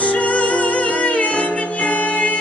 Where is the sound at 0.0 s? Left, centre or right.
Left.